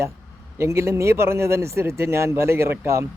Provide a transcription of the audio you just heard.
എങ്കിലും നീ പറഞ്ഞതനുസരിച്ച് ഞാൻ വലയിറക്കാം.